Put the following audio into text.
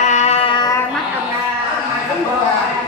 Mắt ông.